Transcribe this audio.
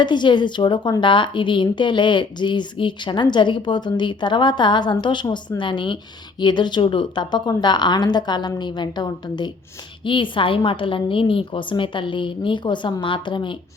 చేసి చూడకుండా ఇది ఇంతేలే, ఈ క్షణం జరిగిపోతుంది, తర్వాత సంతోషం వస్తుందని ఎదురుచూడు. తప్పకుండా ఆనందకాలం నీ వెంట ఉంటుంది. ఈ సాయి మాటలన్నీ నీ కోసమే తల్లి, నీ కోసం మాత్రమే.